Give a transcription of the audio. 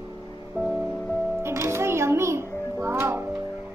It is so yummy. Wow.